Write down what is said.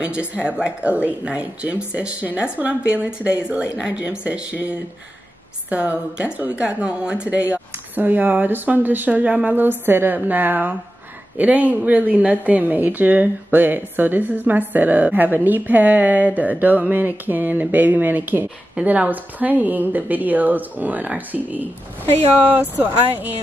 And just have like a late night gym session. That's what I'm feeling today, is a late night gym session. So that's what we got going on today, y'all. So y'all, I just wanted to show y'all my little setup now. It ain't really nothing major, but so this is my setup. I have a knee pad, the adult mannequin, the baby mannequin, and then I was playing the videos on our TV. Hey y'all, so I am